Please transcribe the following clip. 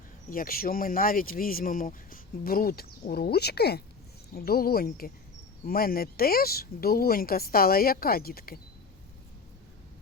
Якщо ми навіть візьмемо бруд у ручки, у долоньки, в мене теж долонька стала яка, дітки?